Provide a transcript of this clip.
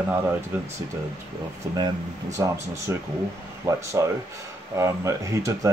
Leonardo da Vinci did, of the man with his arms in a circle, like so. He did that.